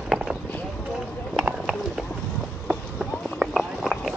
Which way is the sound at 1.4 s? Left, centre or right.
Centre.